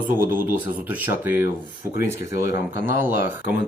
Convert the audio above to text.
Доводилося зустрічати в українських телеграм-каналах.